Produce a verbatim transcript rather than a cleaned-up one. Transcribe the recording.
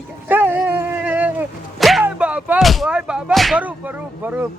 એ, એ બાપા, ઓય બાપા, ભરું ભરું ભરું.